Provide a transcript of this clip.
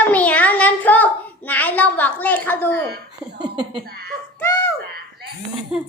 เหมียวนำโชคไหนลองบอกเลขเขาดู 69